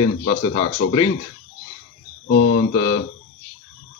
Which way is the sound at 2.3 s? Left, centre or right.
Left.